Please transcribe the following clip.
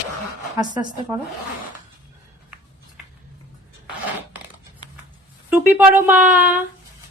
আস্তে আস্তে করো। টুপি পরো মা।